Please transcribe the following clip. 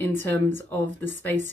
in terms of the space.